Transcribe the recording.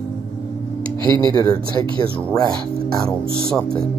He needed to take his wrath out on something.